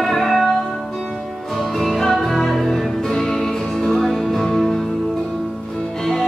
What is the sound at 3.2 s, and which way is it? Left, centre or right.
Music, left.